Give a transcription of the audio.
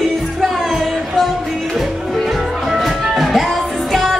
Crying for me. That's got.